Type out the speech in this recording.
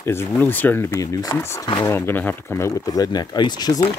is really starting to be a nuisance. Tomorrow I'm going to have to come out with the redneck ice chisel.